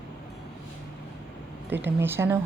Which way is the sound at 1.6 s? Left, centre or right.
Centre.